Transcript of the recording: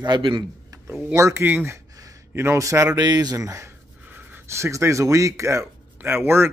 I've been working, you know, Saturdays and 6 days a week at work.